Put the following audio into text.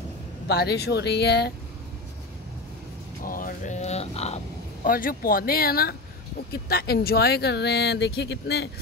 बारिश हो रही है और जो पौधे हैं ना वो कितना एंजॉय कर रहे हैं। देखिए कितने।